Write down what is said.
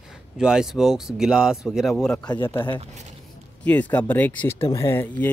जो ice box, गिलास वगैरह वो रखा जाता है। ये इसका ब्रेक सिस्टम है, ये।